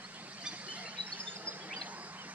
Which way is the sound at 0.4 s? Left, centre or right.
Right.